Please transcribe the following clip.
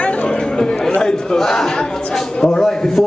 All right, before.